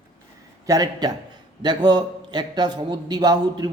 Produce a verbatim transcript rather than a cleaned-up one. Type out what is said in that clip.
চারেরটা দেখো, একটা সমদ্বিবাহু ত্রিভুজ।